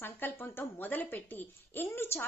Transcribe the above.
సంకల్పంతో మొదలుపెట్టి ఎన్ని.